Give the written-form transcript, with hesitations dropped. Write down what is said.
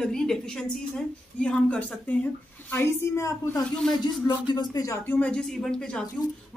लग रही डेफिशिएंसीज हैं, ये हम कर सकते हैं। आईईसी मैं आपको बताती हूँ, मैं जिस ब्लॉक दिवस पे जाती हूँ, मैं जिस इवेंट पे जाती हूँ।